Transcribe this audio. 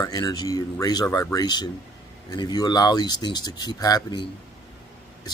Our energy and raise our vibration. And if you allow these things to keep happening, it's